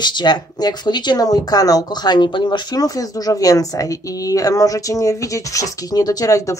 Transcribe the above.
Jak wchodzicie na mój kanał, kochani, ponieważ filmów jest dużo więcej i możecie nie widzieć wszystkich, nie docierać do